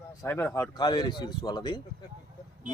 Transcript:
Cyber heart Kaveri seeds వాళ్ళది.